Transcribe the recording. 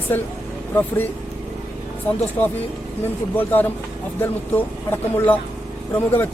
ISL referee, Santosh trophy Indian football താരം അഫ്ദൽ മുത്തു അടക്കമുള്ള പ്രമുഖ.